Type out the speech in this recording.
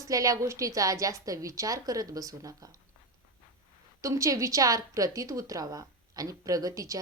नसलेल्या गोष्टीचा जास्त विचार करत बसू नका. तुमचे विचार कृतीत उतरावा आणि प्रगतीच्या.